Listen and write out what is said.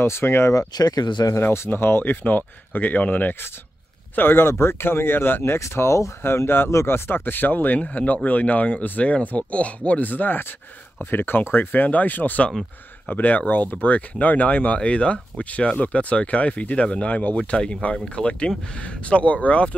I'll swing over, check if there's anything else in the hole. If not, I'll get you on to the next. So we got a brick coming out of that next hole, and look, I stuck the shovel in and not really knowing it was there, and I thought, oh, what is that? I've hit a concrete foundation or something. But out rolled the brick. No namer either, which look, that's okay. If he did have a name, I would take him home and collect him. It's not what we're after.